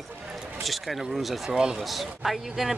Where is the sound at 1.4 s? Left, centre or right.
Centre.